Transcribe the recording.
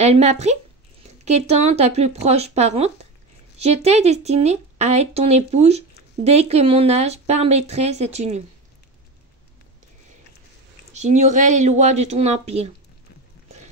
Elle m'apprit qu'étant ta plus proche parente, j'étais destinée à être ton épouse dès que mon âge permettrait cette union. J'ignorais les lois de ton empire.